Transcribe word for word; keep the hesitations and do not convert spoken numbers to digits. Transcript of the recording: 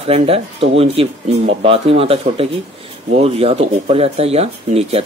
Friend है तो वो इनकी बात नहीं मानता छोटे की, वो या तो ऊपर जाता है या नीचे आता है।